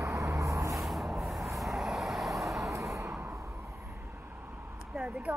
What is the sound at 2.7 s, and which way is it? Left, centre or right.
Vehicle, right.